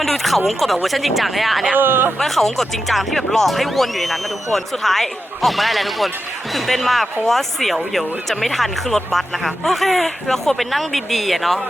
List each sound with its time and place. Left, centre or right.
0.0 s speech: centre
1.7 s speech: right
2.1 s speech: centre